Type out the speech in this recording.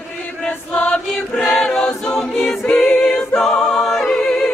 Преславні, прерозумні звіздарі.